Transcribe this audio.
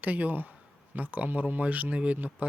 Та його на камеру майже не видно.